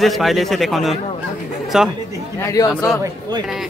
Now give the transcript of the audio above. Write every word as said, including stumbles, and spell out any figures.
राजेश भाइले चाहिँ देखाउनु छ।